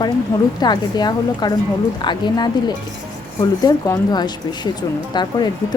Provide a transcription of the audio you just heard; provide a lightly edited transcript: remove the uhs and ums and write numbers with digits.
পারেন। হলুদটা আগে দেওয়া হলো, কারণ হলুদ আগে না দিলে হলুদের গন্ধ আসবে সেজন্য। তারপর এর ভিতর